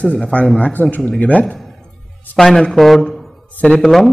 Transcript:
الأفعال المنعكسة، نشوف الإجابات. Spinal cord، cerebellum.